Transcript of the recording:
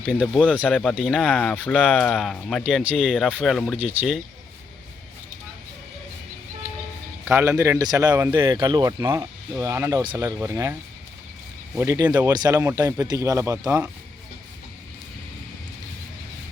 இப்போ இந்த பூத சிலை பார்த்தீங்கன்னா ஃபுல்லாக மட்டி அடிச்சு ரஃப் வேலை முடிஞ்சிச்சு. காலைலேருந்து 2 சிலை வந்து கல் ஓட்டணும். அண்ணாண்ட ஒரு சிலை இருக்கு பாருங்கள். ஓட்டிகிட்டு இந்த ஒரு சிலை மட்டும் இப்போதைக்கு வேலை பார்த்தோம்.